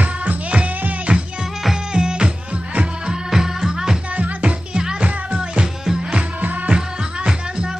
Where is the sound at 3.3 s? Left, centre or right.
Centre.